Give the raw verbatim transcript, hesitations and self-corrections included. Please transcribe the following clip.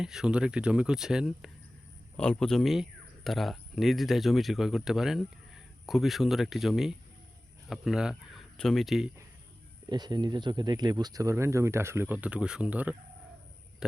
সুন্দর একটি জমি খুঁজছেন, অল্প জমি, তারা নির্দ্বিধায় জমিটি ক্রয় করতে পারেন। খুবই সুন্দর একটি জমি। আপনারা জমিটি এসে নিজে চোখে দেখলেই বুঝতে পারবেন জমিটা আসলে কতটুকু সুন্দর। তাই।